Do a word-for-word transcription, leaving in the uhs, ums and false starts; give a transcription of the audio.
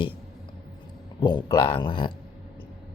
วงกลางนะฮะ